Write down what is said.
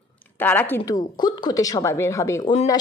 তারা কিন্তু খুঁতখুঁতে স্বভাবের হবে। অন্য।